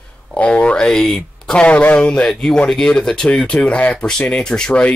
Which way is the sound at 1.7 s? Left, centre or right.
Left.